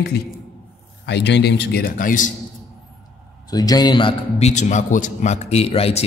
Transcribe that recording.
I join them together. Can you see? So joining mark B to mark what? Mark A right here.